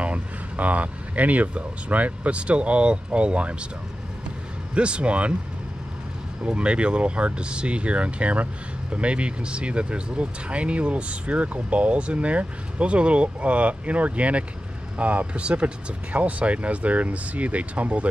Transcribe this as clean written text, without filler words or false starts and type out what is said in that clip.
Any of those, right? But still all limestone. This one, maybe a little hard to see here on camera, but maybe you can see that there's little tiny little spherical balls in there. Those are little inorganic precipitates of calcite, and as they're in the sea, they tumble.